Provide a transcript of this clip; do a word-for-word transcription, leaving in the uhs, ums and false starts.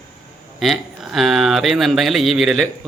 ഏ, ആ, അറിയുന്നുണ്ടെങ്കിൽ ഈ വീഡിയോയിൽ.